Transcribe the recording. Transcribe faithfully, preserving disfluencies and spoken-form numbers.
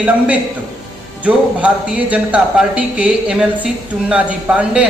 निलंबित जो भारतीय जनता पार्टी के एमएलसी टुन्ना जी पांडे।